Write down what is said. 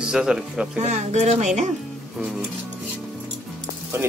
Pizza सारखी कापते का? हा, गरम आहे ना. पण.